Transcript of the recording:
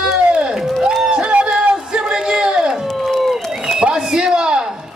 Челябинск, земляки! Спасибо!